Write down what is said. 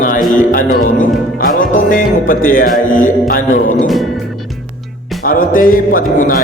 501, 61 37 501, 67 13.